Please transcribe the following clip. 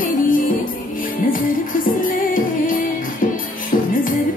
नजर फिसले, नजर।